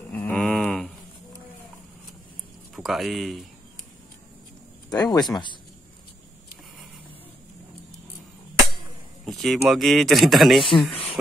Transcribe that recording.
Bukai. Tapi wis, Mas. Iki mau ki ceritane.